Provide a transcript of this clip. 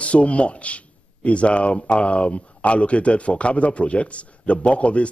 So much is allocated for capital projects. The bulk of it.